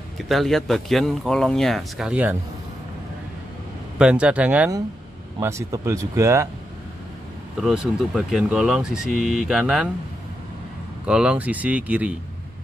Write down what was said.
Kita lihat bagian kolongnya sekalian. Ban cadangan masih tebal juga. Terus untuk bagian kolong sisi kanan, kolong sisi kiri.